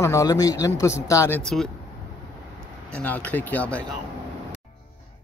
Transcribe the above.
Don't know. Let me put some thought into it, and I'll click y'all back on.